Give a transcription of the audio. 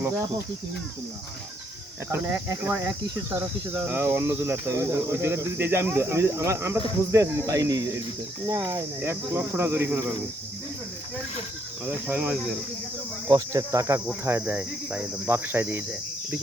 কারণ এক ইসের তার অফিসে যাওয়া। হ্যাঁ, অন্য জেলার তো ওই জায়গায় যদি এই যে আমরা তো খোঁজ দিয়ে আছি, পাইনি এর ভিতরে। 1 লক্ষ টাকা জরিমানা করবে, আমাদের 6 মাস জেল। কষ্টের টাকা কোথায় দেয়, তাই বাক্সায় দিয়ে দেয়।